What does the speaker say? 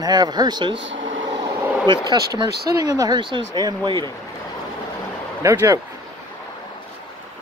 Have hearses with customers sitting in the hearses and waiting. No joke.